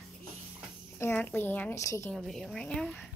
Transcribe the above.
And Leanne is taking a video right now.